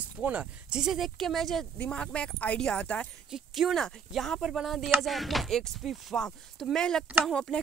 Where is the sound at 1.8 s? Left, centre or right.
Centre.